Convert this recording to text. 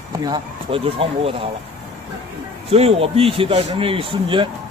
你看，我就穿不过他了。所以我必须在这那一瞬间。